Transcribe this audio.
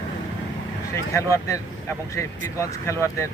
সেই খেলোয়াড়দের এবং সেই পীরগঞ্জ খেলোয়াড়দের।